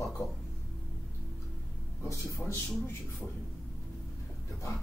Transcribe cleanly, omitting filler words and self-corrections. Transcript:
Overcome. God still find solution for him. The Bible.